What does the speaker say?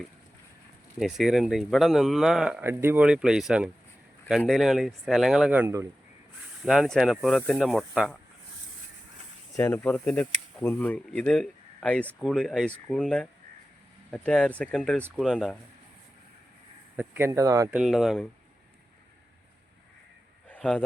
നസീറുണ്ട്. ഇവിടെ നിന്ന അടിപൊളി പ്ലേസാണ്. കണ്ടില്ല നിങ്ങൾ സ്ഥലങ്ങളൊക്കെ കണ്ടോളി. ഇതാണ് ചെനപ്പുറത്തിന്റെ മൊട്ട, ചെനപ്പുറത്തിന്റെ കുന്ന്. ഇത് ഹൈസ്കൂളിന്റെ മറ്റേ ഹയർ സെക്കൻഡറി സ്കൂളുണ്ടാ. ഇതൊക്കെ എന്റെ നാട്ടിലുള്ളതാണ്. അതാ.